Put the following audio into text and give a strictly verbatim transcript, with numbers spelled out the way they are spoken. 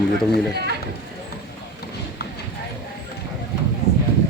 อยู่ตรงนี้เลย